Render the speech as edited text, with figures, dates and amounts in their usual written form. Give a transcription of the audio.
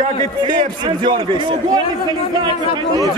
Как эпилепсик дергайся.